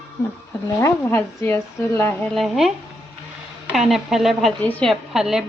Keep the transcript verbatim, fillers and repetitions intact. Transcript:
এফালে ভাজি আছোঁ লাহে লাহে, কাৰণ এফালে ভাজিছোঁ, এফালে।